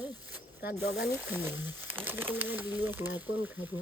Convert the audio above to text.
तार डोगानीच खाल्ली. कोणाला दिली नाही, कोण खात नाही.